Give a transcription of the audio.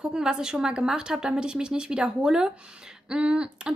Gucken, was ich schon mal gemacht habe, damit ich mich nicht wiederhole. Und